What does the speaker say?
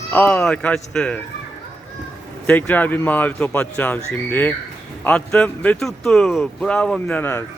Aa, kaçtı. Tekrar bir mavi top atacağım şimdi. Attım ve tuttu. Bravo Milanaz.